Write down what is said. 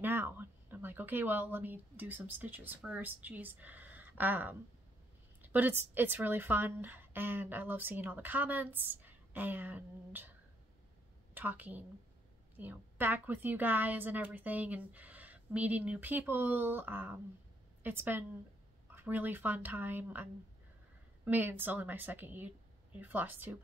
Now. I'm like, okay, well, let me do some stitches first. Jeez. But it's really fun, and I love seeing all the comments and talking, you know, back with you guys and everything, and meeting new people. It's been a really fun time. I mean, it's only my second FlossTube.